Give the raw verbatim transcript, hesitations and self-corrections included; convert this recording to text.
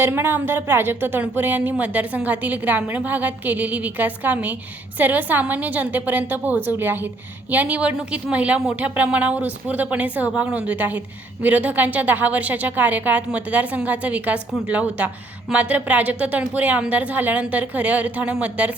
दरम्यान आमदार प्राजक्त तनपुरे यांनी मतदारसंघातील ग्रामीण भागात केलेली विकास कामे सर्वसामान्य जनतेपर्यंत पोहोचवली आहेत. या निवडणुकीत महिला मोठ्या प्रमाणावर उत्स्फूर्तपणे सहभाग नोंदवित आहेत. विरोधकांच्या दहा वर्षाच्या कार्यकाळात मतदारसंघाचा विकास खुंटला होता. मात्र प्राजक्त तनपुरे आमदार झाल्यानंतर खऱ्या अर्थानं मतदार.